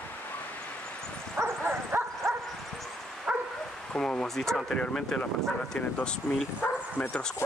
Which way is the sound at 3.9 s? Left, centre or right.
Centre.